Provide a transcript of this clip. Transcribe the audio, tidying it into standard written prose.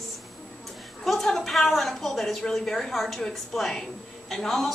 Quilts have a power and a pull that is really very hard to explain and almost